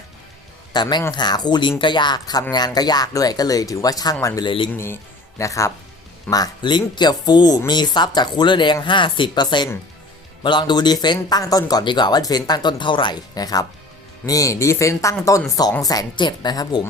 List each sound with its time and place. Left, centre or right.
0.7 s speech: centre